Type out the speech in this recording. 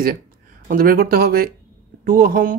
যে আমাদের বের করতে হবে 2 ওহম।